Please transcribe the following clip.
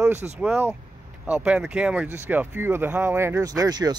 Those as well. I'll pan the camera, just got a few of the Highlanders. There's your